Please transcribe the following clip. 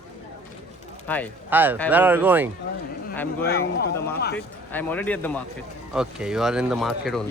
Hi. Hi, where are you going? I'm going to the market. I'm already at the market. Okay, you are in the market only.